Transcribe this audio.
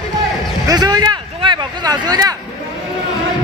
Cứ giữ nhá, Dũng ơi, bảo cứ vào giữ nhá.